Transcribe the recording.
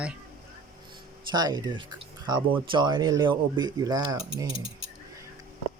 ใช่ดิคาโบจอยนี่เรโอบิอยู่แล้วนี่